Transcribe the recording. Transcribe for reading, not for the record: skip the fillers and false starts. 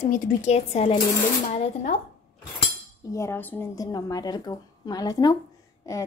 አጥሚት ዱቄት ስለሌለኝ ማለት ነው የራሱን እንትን ነው የማደርገው ማለት ነው።